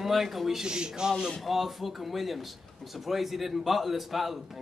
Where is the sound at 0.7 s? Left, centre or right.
Right.